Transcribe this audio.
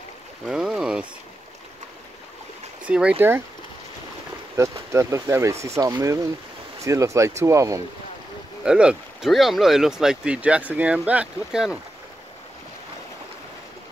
Oh, see right there? That looks that way. See something moving? See, it looks like two of them. Hey, look, three of them. Look, it looks like the jacks again back. Look at them.